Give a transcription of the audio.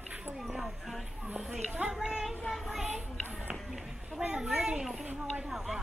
这里没有车，你们可以。会不会冷？你要停，我给你换外套好不好？